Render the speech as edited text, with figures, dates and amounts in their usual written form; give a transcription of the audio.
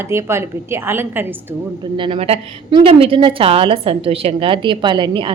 దీపాలు పెట్టి అలంకరిస్తూ ఉంటుందన్నమాట. ఇంకా మిథున చాలా సంతోషంగా దీపాలన్నీ.